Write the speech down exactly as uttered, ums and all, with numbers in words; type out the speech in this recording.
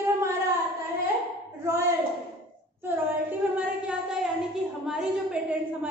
हमारा आता है रॉयल्टी। तो रॉयल्टी में हमारा क्या आता है, यानी कि हमारी जो पेटेंट्स हमारे।